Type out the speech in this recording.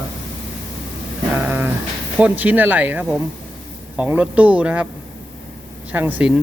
พ่นชิ้นอะไรครับผม ของรถตู้นะครับ ช่างศิลป์